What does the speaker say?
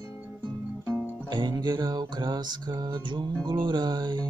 Engera ukraska džunglu raj.